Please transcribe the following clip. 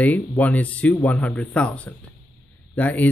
1 is to 100,000. That is